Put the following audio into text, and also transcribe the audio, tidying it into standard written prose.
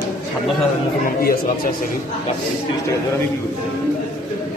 7-10 হাজার মতো আছে বাচ্চা আছে, বাচ্চা 20-30 টাকা জোড়া বিক্রি করি।